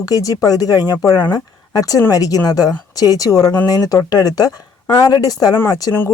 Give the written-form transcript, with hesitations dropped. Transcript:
UKG പകുതി കഴിഞ്ഞപ്പോഴാണ് അച്ഛൻ മരിക്കുന്നത്. ചേച്ചി ഉറങ്ങുന്നതിന് തൊട്ടടുത്ത് 6 അടി സ്ഥലം അച്ഛനും.